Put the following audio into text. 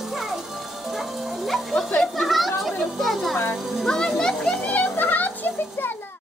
Kijk, net ging je een verhaaltje vertellen. Mama, net ging je een verhaaltje vertellen.